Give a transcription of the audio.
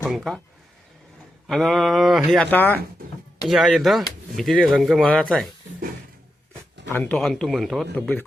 पंखा. आणि हे आता या इथं भीतीने रंग मारायचा आहे. आणतो आणतो म्हणतो, तब्येत.